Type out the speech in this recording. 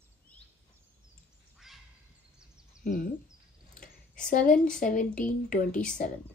7, 17, 27.